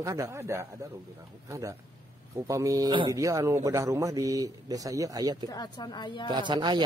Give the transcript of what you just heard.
Ada. Ada rumah. Ada. Upami di dieu anu bedah rumah di desa ieu aya teu? Teu acan aya. Teu acan aya.